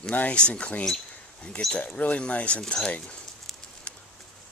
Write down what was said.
Nice and clean, and get that really nice and tight.